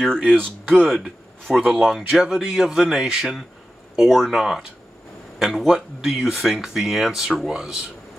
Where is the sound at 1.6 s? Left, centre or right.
Centre.